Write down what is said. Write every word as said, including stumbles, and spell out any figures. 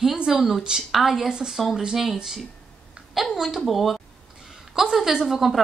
Hazelnut. Ah, e essa sombra, gente, é muito boa. Com certeza eu vou comprar.